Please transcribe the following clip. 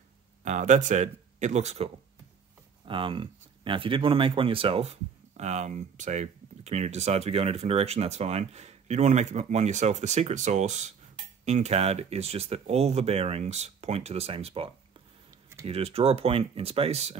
That said, it looks cool. Now, if you did want to make one yourself, say the community decides we go in a different direction, that's fine. If you do want to make one yourself, the secret sauce in CAD is just that all the bearings point to the same spot. You just draw a point in space.